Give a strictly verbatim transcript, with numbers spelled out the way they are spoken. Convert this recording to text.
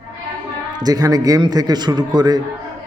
যেখানে গেম থেকে শুরু করে।